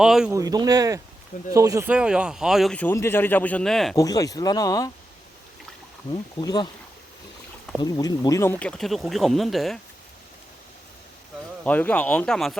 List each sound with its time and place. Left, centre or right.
0.0 s a man's voice: centre
0.3 s a man's voice: centre
3.9 s speech: centre
6.4 s speech: centre
7.8 s a man's voice: centre
11.6 s speech: centre